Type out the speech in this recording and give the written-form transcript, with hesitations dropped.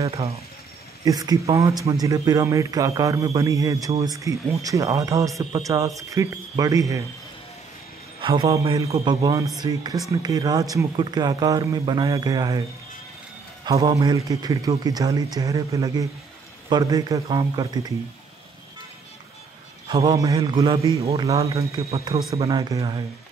था। इसकी 5 मंजिलें पिरामिड के आकार में बनी है, जो इसकी ऊंचे आधार से 50 फीट बड़ी है। हवा महल को भगवान श्री कृष्ण के राजमुकुट के आकार में बनाया गया है। हवा महल की खिड़कियों की जाली चेहरे पर लगे पर्दे का काम करती थी। हवा महल गुलाबी और लाल रंग के पत्थरों से बनाया गया है।